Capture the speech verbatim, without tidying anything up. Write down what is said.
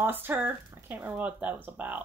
Lost her. I can't remember what that was about.